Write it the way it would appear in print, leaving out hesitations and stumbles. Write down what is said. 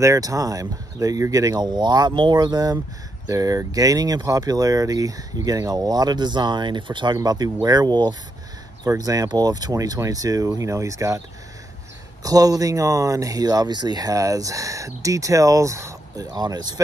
Their time, that you're getting a lot more of them. They're gaining in popularity. You're getting a lot of design. If we're talking about the werewolf, for example, of 2022, you know, he's got clothing on. He obviously has details on his face.